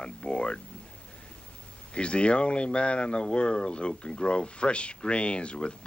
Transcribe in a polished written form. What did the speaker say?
On board. He's the only man in the world who can grow fresh greens with